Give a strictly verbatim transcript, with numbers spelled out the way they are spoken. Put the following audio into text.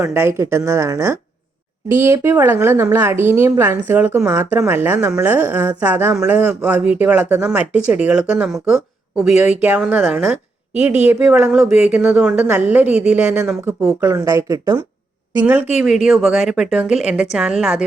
ഉണ്ടായി കിട്ടുന്നതാണ്. D A P വളങ്ങൾ നമ്മൾ അഡീനിയം പ്ലാന്റ്സുകൾക്ക് മാത്രമല്ല, നമ്മൾ സാധാ നമ്മൾ വീട്ടിൽ വളർത്തുന്ന മറ്റ് ചെടികൾക്കും നമുക്ക് ഉപയോഗിക്കാവുന്നതാണ്. ഈ D A P വളങ്ങൾ ഉപയോഗിക്കുന്നത് കൊണ്ട് നല്ല രീതിയിൽ തന്നെ നമുക്ക് പൂക്കൾ ഉണ്ടായി കിട്ടും. നിങ്ങൾക്ക് ഈ വീഡിയോ ഉപകാരപ്പെട്ടുവെങ്കിൽ എന്റെ ചാനൽ ആദ്യം